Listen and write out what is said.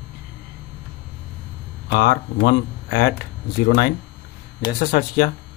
R1809। जैसे सर्च किया।